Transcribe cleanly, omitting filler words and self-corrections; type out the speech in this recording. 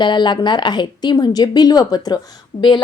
लागणार आहे ती म्हणजे बिल्वपत्र. बेला.